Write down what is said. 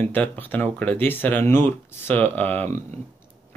دا پوښتنه وکړه، دې سره نور څه.